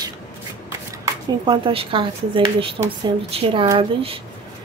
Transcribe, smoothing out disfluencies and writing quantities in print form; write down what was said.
Enquanto as cartas ainda estão sendo tiradas,